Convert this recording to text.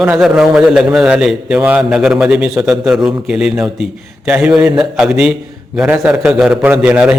2009मध्ये लग्न झाले तेव्हा नगरमध्ये मी स्वतंत्र रूम केलेली नव्हती. त्याही वेळी अगदी घरासारखं घरपण देणारं.